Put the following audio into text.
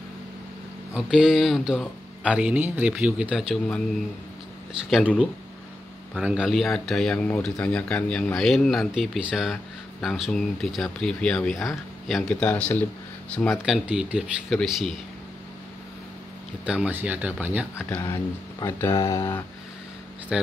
Oke, untuk hari ini review kita cuman sekian dulu. Barangkali ada yang mau ditanyakan yang lain, nanti bisa langsung dijapri via WA yang kita sematkan di deskripsi. Kita masih ada banyak, ada pada.